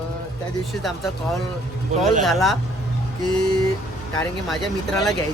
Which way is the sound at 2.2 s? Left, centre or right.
Centre.